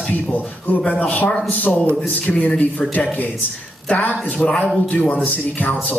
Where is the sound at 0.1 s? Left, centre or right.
Left.